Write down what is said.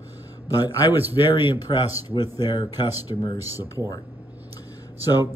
But I was very impressed with their customer support. So